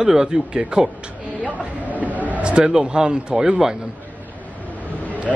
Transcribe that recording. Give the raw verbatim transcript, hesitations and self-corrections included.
Du att Jocke är kort? Ja. Ställ om handtaget på vagnen.